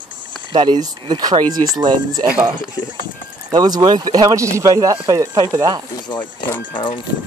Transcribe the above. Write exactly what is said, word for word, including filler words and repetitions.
That is the craziest lens ever. Yeah. That was worth. How much did you pay that? Pay, pay for that? It was like ten pounds.